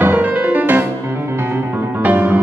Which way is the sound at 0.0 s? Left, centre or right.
Right.